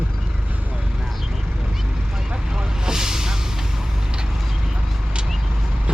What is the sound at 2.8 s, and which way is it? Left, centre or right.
Vehicle, centre.